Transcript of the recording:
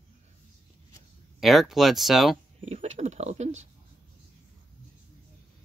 Eric Bledsoe. He played for the Pelicans?